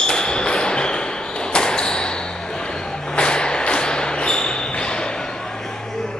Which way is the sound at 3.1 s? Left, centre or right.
Left.